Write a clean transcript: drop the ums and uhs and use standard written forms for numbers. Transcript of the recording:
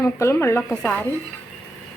ముక్కలు మళ్ళీ ఒకసారి.